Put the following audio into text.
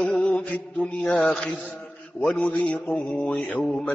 له في الدنيا خزي ونذيقه يوم.